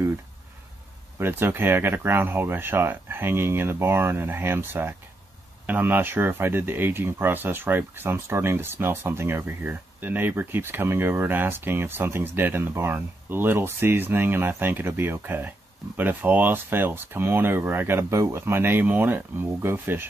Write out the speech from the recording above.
But it's okay, I got a groundhog I shot hanging in the barn in a ham sack. And I'm not sure if I did the aging process right because I'm starting to smell something over here. The neighbor keeps coming over and asking if something's dead in the barn. A little seasoning and I think it'll be okay. But if all else fails, come on over. I got a boat with my name on it and we'll go fishing.